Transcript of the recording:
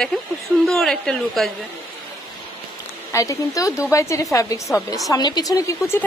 দেখেন খুব সুন্দর একটা লুক আসবে। আর এটা কিন্তু Dubai cherry fabrics হবে। সামনে পিছনে কি কুচি?